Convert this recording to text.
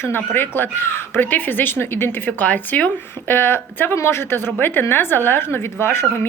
Наприклад, пройти фізичну ідентифікацію. Це ви можете зробити незалежно від вашого